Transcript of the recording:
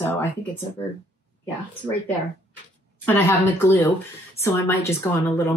So I think it's over, yeah, it's right there. And I have McGlue, so I might just go on a little